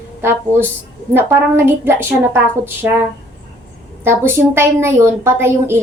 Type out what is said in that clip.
Tapos, parang nagitla siya, natakot siya. Tapos yung time na yun, patay yung ilaw.